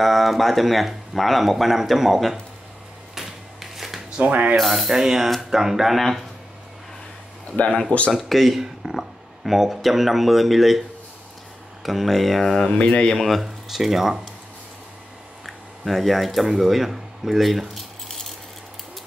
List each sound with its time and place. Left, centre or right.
0.0 s speech: centre
3.2 s a sound: centre
4.2 s mechanisms: right
4.6 s speech: centre
7.5 s speech: left
8.1 s speech: centre
13.4 s speech: centre
15.4 s a sound: centre
16.4 s speech: centre